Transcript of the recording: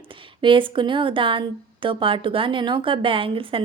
వేసుకుని దాంతో పాటుగా నేను ఒక బ్యాంగిల్స్.